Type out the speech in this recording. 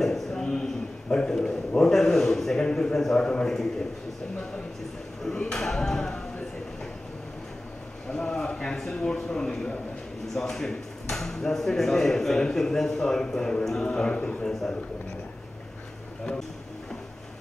But voter second preference automatic ఇచ్చారు. మొత్తం ఇచ్చేసారు. ఇది చాలా ప్లస్ అయిపోయింది. చాలా క్యాన్సిల్ ఓట్స్ కూడా ఉన్నాయి కదా, ఎగ్జాస్టెడ్. ఎగ్జాస్టెడ్ అంటే సెకండ్ ప్రిఫరెన్స్తో ఆగిపోయారు, థర్డ్ ప్రిఫరెన్స్ ఆగిపోయినారు. చాలా.